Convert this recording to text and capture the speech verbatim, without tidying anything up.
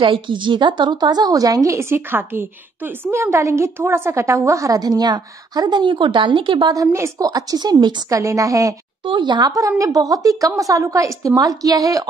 Try कीजिएगा, तरोताज़ा हो जाएंगे इसे खा के। तो इसमें हम डालेंगे थोड़ा सा कटा हुआ हरा धनिया। हरे धनिया को डालने के बाद हमने इसको अच्छे से मिक्स कर लेना है। तो यहाँ पर हमने बहुत ही कम मसालों का इस्तेमाल किया है।